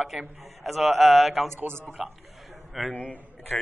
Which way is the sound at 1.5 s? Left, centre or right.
Right.